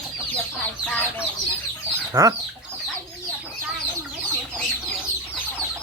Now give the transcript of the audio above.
เหยียบไก่ตายเลยนะ ฮะ ไก่เหยียบตายได้มันไม่เสียใจ